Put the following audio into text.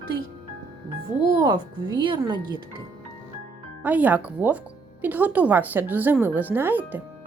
Вовк, вірно, дітки. А як вовк підготувався до зими, ви знаєте?